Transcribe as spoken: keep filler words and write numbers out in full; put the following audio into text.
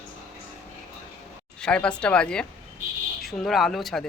সাড়ে পাঁচটা বাজে, সুন্দর আলো ছাদে।